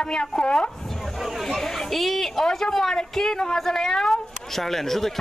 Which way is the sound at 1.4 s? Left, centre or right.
Centre.